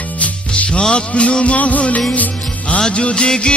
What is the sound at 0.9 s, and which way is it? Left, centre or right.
Music, left.